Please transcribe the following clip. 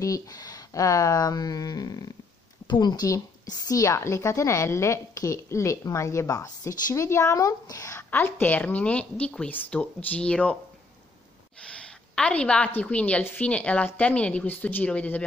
Di punti, sia le catenelle che le maglie basse. Ci vediamo al termine di questo giro. Arrivati quindi al termine di questo giro, vedete, abbiamo